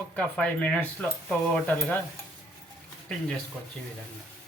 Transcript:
ఒక 5 మినిట్స్లో టోటల్గా క్లీన్ చేసుకోవచ్చు ఈ విధంగా.